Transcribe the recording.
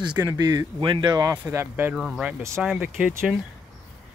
This is going to be window off of that bedroom right beside the kitchen.